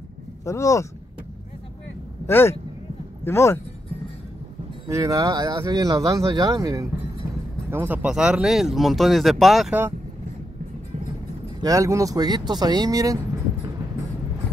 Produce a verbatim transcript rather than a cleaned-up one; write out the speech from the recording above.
Saludos. ¡Hey! Simón. Miren, allá se oyen las danzas ya, miren. Vamos a pasarle los montones de paja. Ya hay algunos jueguitos ahí, miren.